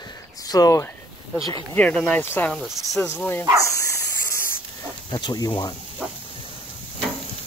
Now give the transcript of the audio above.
So, as you can hear the nice sound of sizzling, that's what you want.